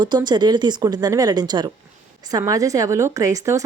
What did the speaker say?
ప్రభుత్వం చర్యలు తీసుకుంటుందని వెల్లడించారు. సమాజ సేవలో క్రైస్తవ.